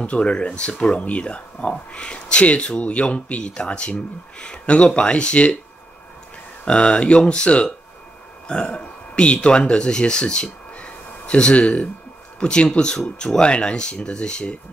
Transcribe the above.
作的人是不容易的啊。切除壅弊达清明，能够把一些壅塞弊端的这些事情，就是不清不楚、阻碍难行的这些。